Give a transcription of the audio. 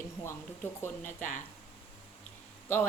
เป็นห่วงทุกๆคนนะจ๊ะ ก็